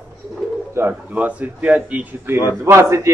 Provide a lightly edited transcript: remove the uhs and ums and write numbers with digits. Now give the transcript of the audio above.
Так, 25 и 4. 29.